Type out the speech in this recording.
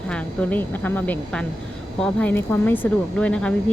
ทางตัวเลขนะคะ มาแบ่งปัน ขออภัยในความไม่สะดวกด้วยนะคะพี่